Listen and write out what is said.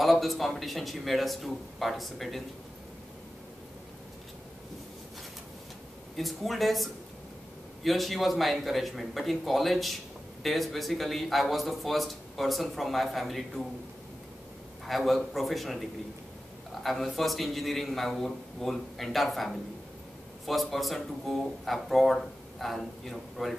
All of those competitions she made us to participate in. In school days, she was my encouragement, but in college days, basically, I was the first person from my family to have a professional degree. I'm the first engineer in my whole entire family. First person to go abroad and probably.